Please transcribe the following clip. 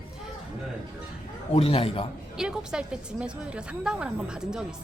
어린아이가. 7살 때쯤에 소율이가 상담을 한번 받은 적이 있어요.